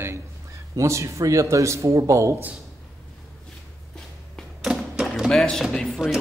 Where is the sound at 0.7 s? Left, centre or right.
Right.